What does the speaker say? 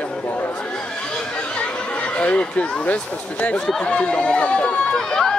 Allez, ok, je vous laisse parce que j'ai presque plus de fil dans mon portable.